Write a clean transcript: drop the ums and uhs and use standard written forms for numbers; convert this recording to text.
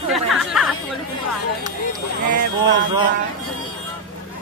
Voglio comprare. Sposo.